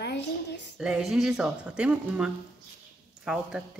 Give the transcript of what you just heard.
Legends. Legends, ó, só tem uma. Falta.